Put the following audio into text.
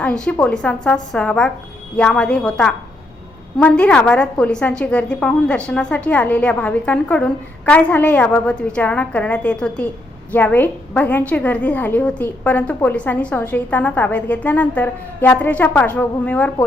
80 पोलिसांचा सहभाग यामध्ये होता. मंदिर आवारात पोलिसांची गर्दी पाहून दर्शनासाठी आलेल्या भाविकांकडून काय झाले याबाबत विचारणा करण्यात येत होती. यावेळी बघ्यांची गर्दी झाली होती, परंतु पोलिसांनी संशयितांना ताब्यात घेतल्यानंतर यात्रेच्या पार्श्वभूमीवर.